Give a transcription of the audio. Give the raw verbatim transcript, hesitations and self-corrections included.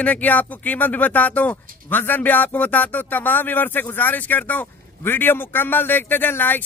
की आपको कीमत भी बताता हूँ, वजन भी आपको बताता हूँ। तमाम व्यूअर से गुजारिश करता हूँ वीडियो मुकम्मल देखते जाए, लाइक।